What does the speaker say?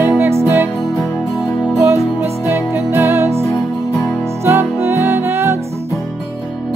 Ringneck snake was mistaken as something else.